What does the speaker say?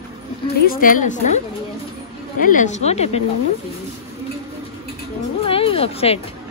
Please tell us, na? Tell us what happened, Monu. Monu, why are you upset?